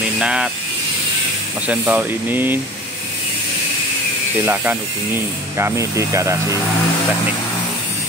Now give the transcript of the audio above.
Minat mesin roll ini silakan hubungi kami di Garasi Teknik.